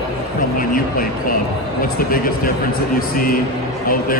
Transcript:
From when you played club, what's the biggest difference that you see out there?